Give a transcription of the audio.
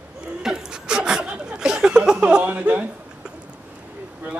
Go to the line again. Relax.